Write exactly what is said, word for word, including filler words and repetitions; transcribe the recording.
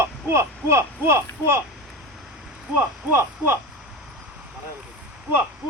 Kua, kua, kua, kua. Kua, kua, kua. Kua, kua.